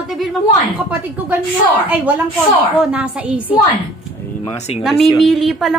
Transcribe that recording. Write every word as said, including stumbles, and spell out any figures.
One, Ang kapatid ko ganyan. Four, Ay, walang four, kodigo. Nasa isip. One. Ay, mga singers yun. Namimili pa lang.